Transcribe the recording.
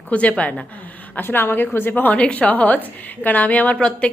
খুঁজে পায় না। আসলে আমাকে খুঁজে পাওয়া অনেক সহজ, কারণ আমি আমার প্রত্যেক।